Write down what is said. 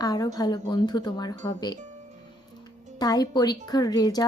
আরও ভালো বন্ধু তোমার হবে। তাই পরীক্ষার রেজাল্ট।